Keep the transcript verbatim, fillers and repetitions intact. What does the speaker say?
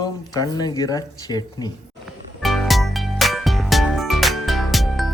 ತಣ್ಣಗಿರ chutney.